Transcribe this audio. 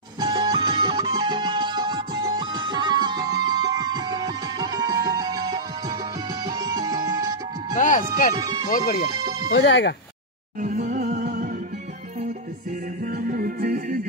बस कट, बहुत बढ़िया हो जाएगा।